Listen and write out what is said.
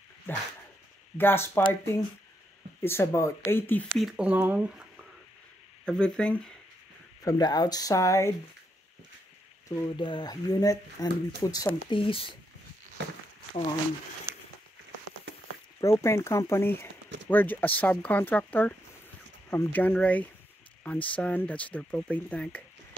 The gas piping is about 80 feet long. Everything from the outside to the unit, and we put some tees. Propane company, we're a subcontractor from John Ray and Son. That's their propane tank.